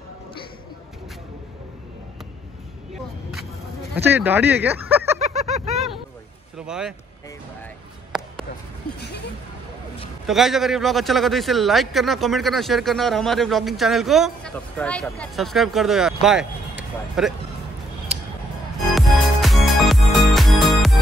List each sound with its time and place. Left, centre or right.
3.9 s speech: centre
5.2 s a sound: right
6.6 s a man's voice: centre
9.0 s speech: left
10.2 s a man's voice: centre
18.9 s music: centre